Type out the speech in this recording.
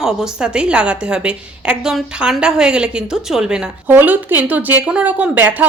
অবস্থাতেই লাগাতে হবে, একদম ঠান্ডা হয়ে গেলে কিন্তু চলবে না। হলুদ কিন্তু যে কোনো রকম ব্যথা।